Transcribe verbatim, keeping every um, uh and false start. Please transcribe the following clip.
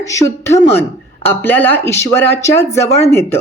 शुद्ध मन आपल्याला ईश्वराच्या जवळ नेतं.